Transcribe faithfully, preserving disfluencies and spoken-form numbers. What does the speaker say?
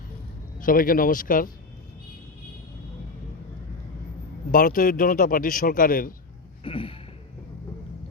সবাইকে নমস্কার। ভারতীয় জনতা পার্টির সরকারের।